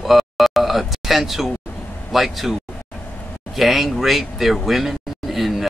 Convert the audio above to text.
tend to like to gang rape their women in